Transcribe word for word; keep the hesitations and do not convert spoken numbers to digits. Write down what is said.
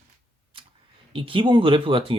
이 기본 그래프 같은.